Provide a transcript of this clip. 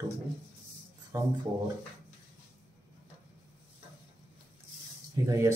2 from 4. ಈಗ.